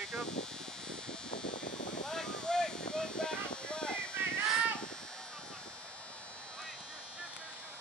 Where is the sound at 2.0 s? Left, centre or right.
Centre.